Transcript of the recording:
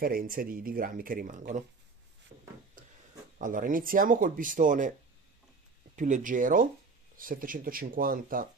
Differenze di grammi che rimangono. Allora, iniziamo col pistone più leggero, 750.